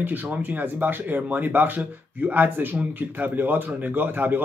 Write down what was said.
که شما می‌تونید از این بخش earn money، بخش view ads شون که تبلیغات رو نگاه. تبلیغات.